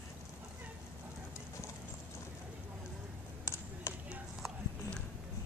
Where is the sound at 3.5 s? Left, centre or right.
Left.